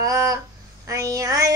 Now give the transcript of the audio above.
Hayya.